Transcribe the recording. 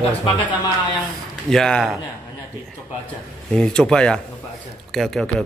Nggak sepakat sama yang Ya. Hanya dicoba aja. Ini coba ya. Coba aja. Oke.